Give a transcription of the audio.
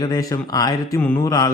ഏകദേശം 1300 ആളുകൾ.